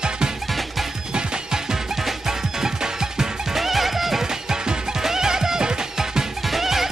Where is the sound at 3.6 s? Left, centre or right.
Centre.